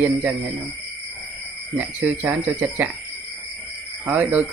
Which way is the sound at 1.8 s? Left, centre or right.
Right.